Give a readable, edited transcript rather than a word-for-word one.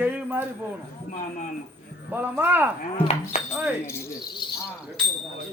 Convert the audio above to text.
கேள்வி மாதிரி போகணும். ஆமா ஆமா ஆமா. போலாமா? ஓய்.